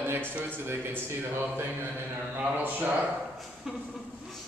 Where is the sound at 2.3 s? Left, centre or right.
Right.